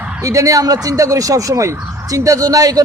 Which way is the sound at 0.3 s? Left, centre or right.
Right.